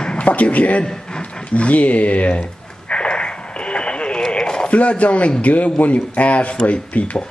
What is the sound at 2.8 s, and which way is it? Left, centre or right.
Radio, left.